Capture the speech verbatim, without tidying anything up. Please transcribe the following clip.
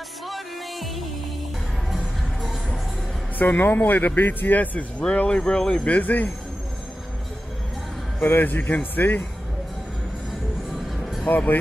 So normally the B T S is really, really busy, but as you can see, hardly